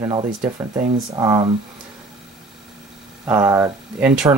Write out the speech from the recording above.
And all these different things. Internal.